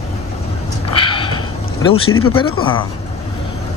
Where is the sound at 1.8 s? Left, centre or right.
Left.